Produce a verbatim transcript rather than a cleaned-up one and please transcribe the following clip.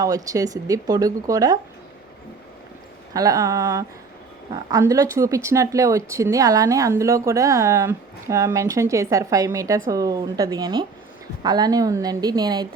వచ్చేసిద్ది. పొడుగు కూడా అలా అందులో చూపించినట్లే వచ్చింది. అలానే అందులో కూడా మెన్షన్ చేశారు ఫైవ్ మీటర్స్ ఉంటుంది అని, అలానే ఉందండి. నేనైతే.